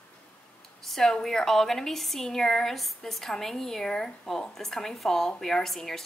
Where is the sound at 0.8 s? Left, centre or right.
Centre.